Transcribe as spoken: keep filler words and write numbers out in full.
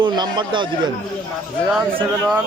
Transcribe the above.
নাম্বারটাও দিবেন। Zero one seven one.